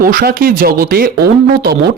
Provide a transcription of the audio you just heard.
পোশাকি জগতে অন্যতম।